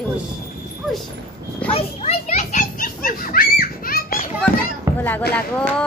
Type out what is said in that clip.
ଗଲା, ଗଲା ଗୋ।